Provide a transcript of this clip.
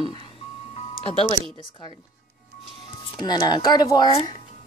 ability, this card. And then a Gardevoir.